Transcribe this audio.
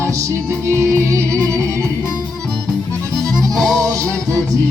Наші дні. Може, тоді.